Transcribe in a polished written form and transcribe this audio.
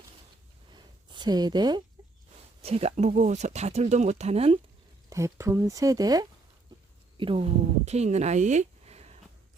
세대, 제가 무거워서 다 들도 못하는 대품 세대 이렇게 있는 아이.